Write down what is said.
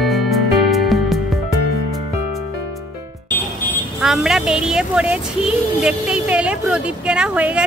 আমরা বেরিয়ে পড়েছি, দেখতেই পেলে প্রদীপ কেনা হয়ে গেছে।